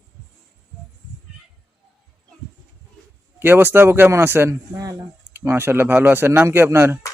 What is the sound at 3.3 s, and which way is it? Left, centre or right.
A man's voice, right.